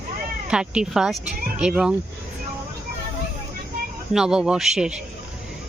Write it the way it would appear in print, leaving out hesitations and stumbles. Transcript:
31st এবং নববর্ষের।